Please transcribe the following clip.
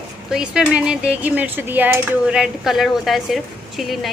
तो इसमें मैंने देगी मिर्च दिया है, जो रेड कलर होता है, सिर्फ चिली नहीं।